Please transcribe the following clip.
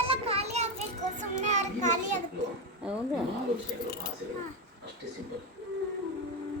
ಎಲ್ಲ ಖಾಲಿ ಆಗ್ಬೇಕು, ಸುಮ್ಮನೆ ಅವ್ರು ಖಾಲಿ ಆಗುತ್ತೆ. ಹೌದಾ? ಆಲೋಚನೆಗಳು, ಆಸೆಗಳು ಅಷ್ಟೇ ಸಿಂಪಲ್.